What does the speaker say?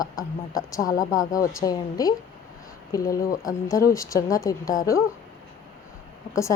అన్నమాట. చాలా బాగా వచ్చాయండి. పిల్లలు అందరూ ఇష్టంగా తింటారు. ఒకసారి.